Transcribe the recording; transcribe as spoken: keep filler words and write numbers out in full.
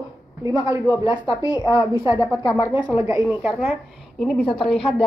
lima kali dua belas, tapi uh, bisa dapat kamarnya selega ini karena ini bisa terlihat.